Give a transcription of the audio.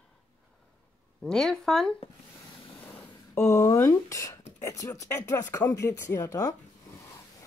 Nail Fun. Und jetzt wird es etwas komplizierter.